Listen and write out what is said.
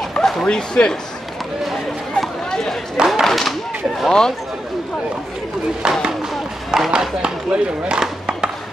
3-6. Long. The last time you played him, right?